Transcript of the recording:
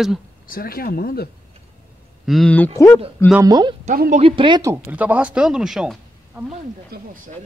Será que é a Amanda? No corpo? Na mão? Tava um bagulho preto. Ele tava arrastando no chão. Amanda? Tá falando sério?